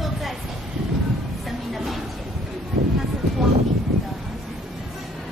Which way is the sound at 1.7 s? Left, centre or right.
Centre.